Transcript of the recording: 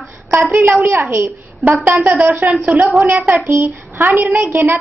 कात्री लावली आहे. भक्तांचं दर्शन सुलभ होण्यासाठी हा निर्णय घेण्यात.